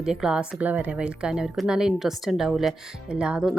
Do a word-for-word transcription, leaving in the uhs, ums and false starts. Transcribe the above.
പുതിയ ക്ലാസ്സുകളെ വരവേൽക്കാൻ അവർക്ക് നല്ല ഇൻട്രസ്റ്റ് ഉണ്ടാവില്ലേ എല്ലാതും.